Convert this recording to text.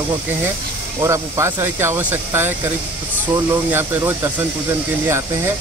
लोगों के हैं और अब उपाश्रय की आवश्यकता है। करीब 100 लोग यहाँ पे रोज दर्शन पूजन के लिए आते हैं।